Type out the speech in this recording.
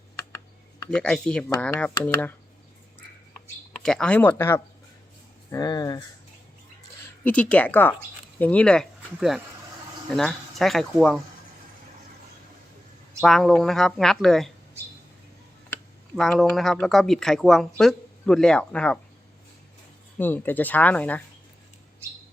เรียก IC เห็บหมานะครับ ตัวนี้นะ แกะเอาให้หมดนะครับ วิธีแกะก็อย่างนี้เลยเพื่อนๆเห็นนะใช้ไขควง วางลงนะครับ งัดเลย วางลงนะครับ แล้วก็บิดไขควงปึ๊กหลุดแล้วนะครับ นี่แต่จะช้าหน่อยนะ